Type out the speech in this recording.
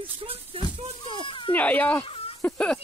Ja, ja.